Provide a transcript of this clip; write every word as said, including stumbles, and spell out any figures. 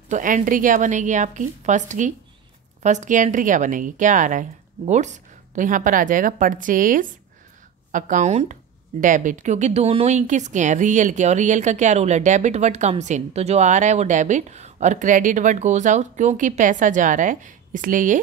तो एंट्री क्या बनेगी आपकी फर्स्ट की? फर्स्ट की एंट्री क्या बनेगी? क्या आ रहा है? गुड्स, तो यहाँ पर आ जाएगा purchase account debit, क्योंकि दोनों ही किसके हैं? रियल के। और रियल का क्या रूल है? Debit what comes in, तो जो आ रहा है वो डेबिट और credit what goes out, क्योंकि पैसा जा रहा है इसलिए ये।